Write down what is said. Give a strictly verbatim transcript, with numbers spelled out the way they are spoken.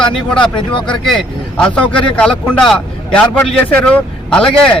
అన్ని కూడా ప్రతి ఒక్కరికి అసౌకర్యం కలగకుండా ఏర్పాట్లు చేశారు. అలాగే.